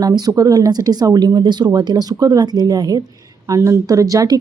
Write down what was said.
आम्ही सुकत घालण्यासाठी सावलीमध्ये सुरुवातीला सुकत घातलेले आहेत आणि नंतर ज्या ठिकाणी.